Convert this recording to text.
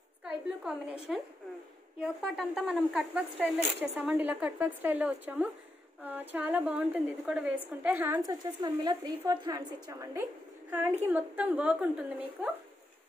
Sky blue combination. Yoke part అంతా మనం cut work స్టైల్లో ఇచ్చేసామండి. ఇలా కట్ వర్క్ స్టైల్లో వచ్చాము. చాలా బాగుంటుంది ఇది కూడా వేసుకుంటే. హ్యాండ్స్ వచ్చేసి మనం ఇలా 3/4 హ్యాండ్స్ ఇచ్చామండి. హ్యాండ్కి మొత్తం వర్క్ ఉంటుంది మీకు.